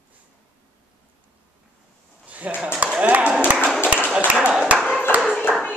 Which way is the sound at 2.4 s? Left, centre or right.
Right.